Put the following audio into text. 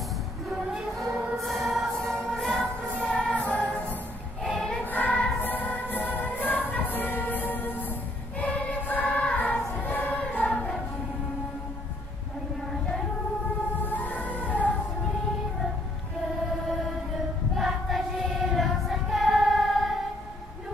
Nous y trouverons leur poussière et les traces de leur vertu, et les traces de leur vertu. Moins jaloux de leur sourire que de partager leur cercueil.